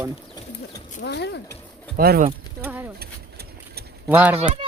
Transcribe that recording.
વારવા. વારવા.